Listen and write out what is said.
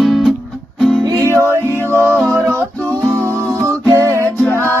I o ilo tuke ča.